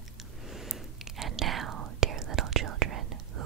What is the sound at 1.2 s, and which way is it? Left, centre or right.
Whispering, right.